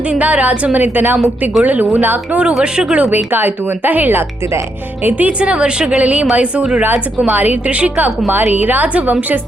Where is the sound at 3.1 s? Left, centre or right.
Right.